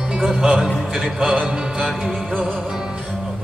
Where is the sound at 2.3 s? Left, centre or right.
Right.